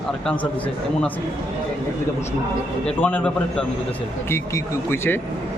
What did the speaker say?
আরেকটা আনসার দিছে, এমন আছে এক দুইটা প্রশ্ন। ডেট ওয়ানের ব্যাপারে একটা আমি কইতেছি আর কি। কি কি কইছে?